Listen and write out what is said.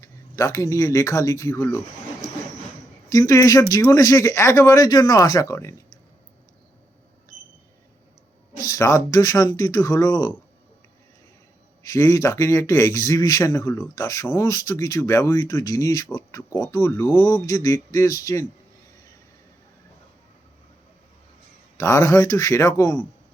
তাকে নিয়ে লেখালেখি হলো। কিন্তু এসব জীবনে সে একেবারের জন্য আশা করেনি। শ্রাদ্ধ শান্তি তো হলো, সেই তাকে নিয়ে একটা এক্সিবিশন হলো, তার সমস্ত কিছু ব্যবহৃত জিনিসপত্র, কত লোক যে দেখতে এসছেন। তার হয়তো সেরকম।